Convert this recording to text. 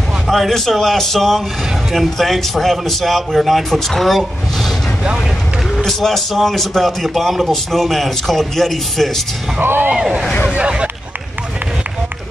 All right, this is our last song. Again, thanks for having us out. We are 9 Foot Squirrel. This last song is about the abominable snowman. It's called Yeti Fist. Oh.